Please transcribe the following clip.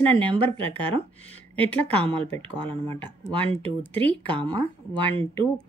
Number ప్రకారం ఇట్లా కామాలు పెట్టుకోవాలన్నమాట. 1 2 3 comma 1 2.